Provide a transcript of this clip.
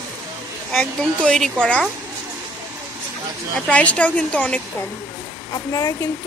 একদম তৈরি করা, আর প্রাইসটাও কিন্তু অনেক কম। আপনারা কিন্তু।